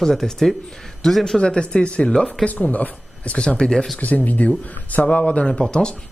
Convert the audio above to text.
À tester. Deuxième chose à tester, c'est l'offre. Qu'est-ce qu'on offre? Est-ce que c'est un PDF? Est-ce que c'est une vidéo? Ça va avoir de l'importance.